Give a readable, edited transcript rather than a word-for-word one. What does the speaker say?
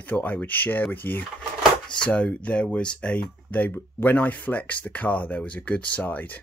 Thought I would share with you. So there was when I flexed the car, there was a good side.